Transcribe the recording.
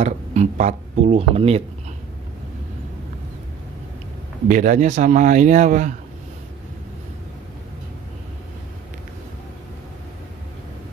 40 menit. Bedanya sama ini apa?